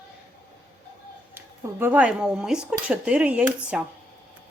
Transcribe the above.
Вбиваємо у миску 4 яйця.